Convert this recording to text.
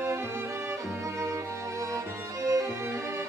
(no speech)